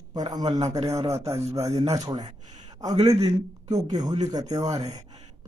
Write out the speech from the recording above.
पर अमल ना करें और आतिशबाजी ना छोड़ें। अगले दिन क्योंकि होली का त्यौहार है।